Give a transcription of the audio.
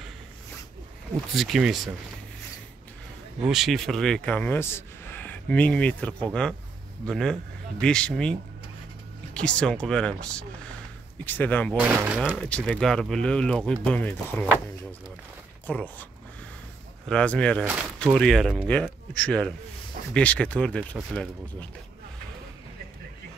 32 ming so'm. Bu shifer reykamiz 1000 metr qolgan. Buni 5200 so'm qilib beramiz. Ikkitadan boylangan, ichida garbili, ulog'i bo'lmaydi, hurmatli mijozlar. Quruq. Razmeri 4,5 ga 3,5, 5 ga 4 deb sotiladi bozorda.